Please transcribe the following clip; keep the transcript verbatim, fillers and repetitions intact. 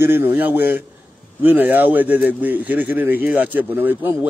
No ya we we na ya we dede gbe kere kere ne hi ga che bona we pam.